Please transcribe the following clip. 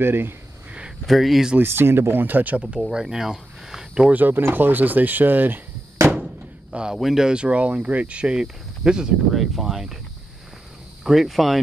Bitty. Very easily sandable and touch-upable right now. Doors open and close as they should. Windows are all in great shape. This is a great find. Great find.